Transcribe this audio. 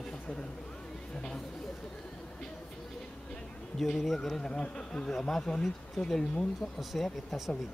Yo diría que eres lo más bonito del mundo, o sea que está solito.